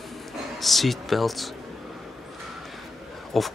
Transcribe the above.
Seat belts. Of